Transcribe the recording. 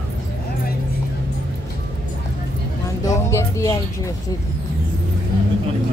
And don't get dehydrated.